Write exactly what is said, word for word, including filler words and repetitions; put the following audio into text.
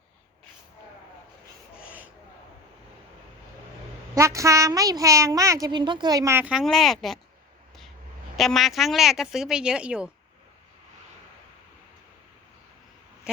ราคาไม่แพงมากเจพินเพิ่งเคยมาครั้งแรกเนี่ย แต่มาครั้งแรกก็ซื้อไปเยอะอยู่